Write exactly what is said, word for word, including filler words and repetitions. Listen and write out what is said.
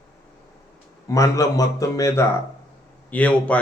మండలం మొత్తం మీద ఏ ఉపాధి.